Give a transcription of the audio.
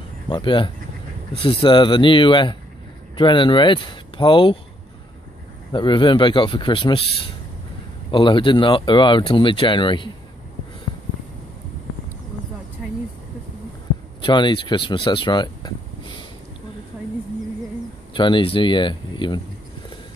Might be a. This is the new Drennan Red pole that Ruvimbo got for Christmas, although it didn't arrive until mid-January. It was like Chinese Christmas. Chinese Christmas, that's right. Or the Chinese New Year. Chinese New Year, even.